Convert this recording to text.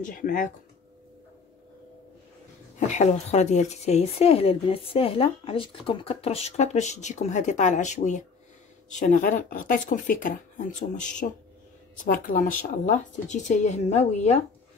نجح معاكم. الحلوة الأخرى ديالتي حتى هي ساهله البنات، ساهله. علاش قلت لكم كثروا الشكلاط باش تجيكم هذه طالعه شوية، عشان أنا غير عطيتكم فكرة. هانتوما شفتوا تبارك الله ما شاء الله، تجي حتى هي هماويه.